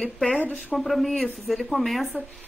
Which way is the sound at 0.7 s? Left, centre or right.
Centre.